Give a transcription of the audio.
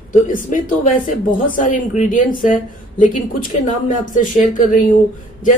तो इसमें तो वैसे बहुत सारे इंग्रेडिएंट्स हैं, लेकिन कुछ के नाम मैं आपसे शेयर कर रही हूँ।